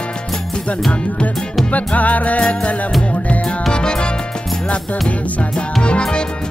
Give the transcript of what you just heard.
සුගනන්ට උපකාර කළ මෝඩයා ලත වේ සදා.